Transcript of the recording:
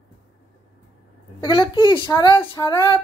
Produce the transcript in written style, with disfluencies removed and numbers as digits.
এগুলো কি সারা সারা।